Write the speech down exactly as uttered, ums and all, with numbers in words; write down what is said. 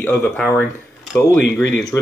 Overpowering, but all the ingredients really.